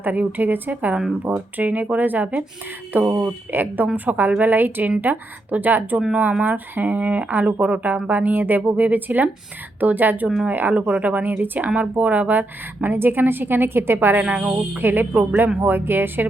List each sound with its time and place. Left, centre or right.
0.0 s speech: right
2.9 s a woman's voice: right
10.8 s a woman's voice: right
14.3 s speech: right
14.8 s a woman's voice: right